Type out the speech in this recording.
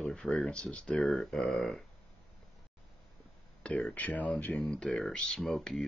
Fragrances. They're challenging, they're smoky,